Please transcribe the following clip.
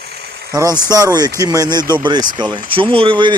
Гранстару, які ми не добризкали. Чому ви